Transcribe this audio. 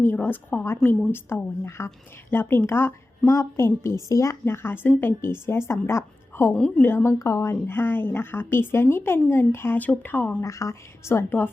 มี rose quartz มี moonstone นะคะ แล้วปรินก็มอบเป็นปี่เซียะนะคะ ซึ่งเป็นปี่เซียะสำหรับหงส์เหนือมังกรให้นะคะ ปี่เซียะนี่เป็นเงินแท้ชุบทองนะคะ ส่วนตัว